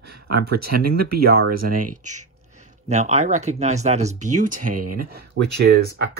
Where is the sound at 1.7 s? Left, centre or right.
Right.